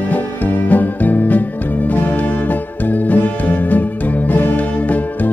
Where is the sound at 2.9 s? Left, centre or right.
Left.